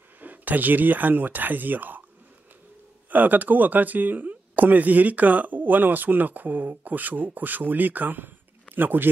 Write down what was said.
Tajrihan wa tahdhira. Katika huu wakati kumedhihirika wana wa sunna kushughulika na.